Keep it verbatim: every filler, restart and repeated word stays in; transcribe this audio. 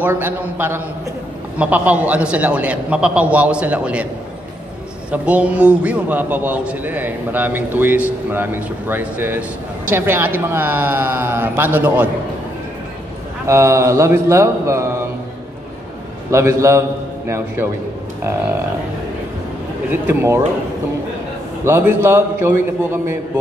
Or anong parang mapapaw ano sila ulit, mapapawaw sila ulit? Sa buong movie, mapapawaw sila eh. Maraming twist, maraming surprises. Siyempre ang ating mga manonood. Uh, Love is Love. Um, Love is Love, now showing. Uh, is it tomorrow? Tom- Love is Love, showing na po kami.